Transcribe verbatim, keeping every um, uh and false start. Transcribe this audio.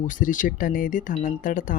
ఉసిరి చెట్టు అనేది తనంతట.